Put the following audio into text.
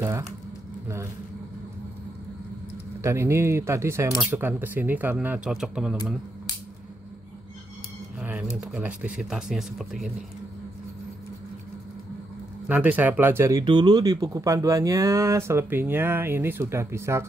Nah, dan ini tadi saya masukkan ke sini karena cocok teman-teman. Nah, ini untuk elastisitasnya seperti ini. Nanti saya pelajari dulu di buku panduannya. Selebihnya ini sudah bisa.